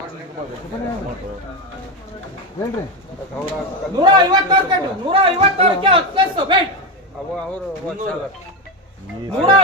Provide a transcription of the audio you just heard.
156 156ಕ್ಕೆ 10 plus bait. 100.